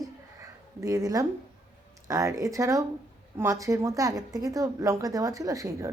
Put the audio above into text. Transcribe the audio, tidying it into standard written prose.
দিয়ে দিলাম। আর এছাড়াও মাছের মধ্যে আগের থেকেই তো লঙ্কা দেওয়া ছিল, সেই জন্য।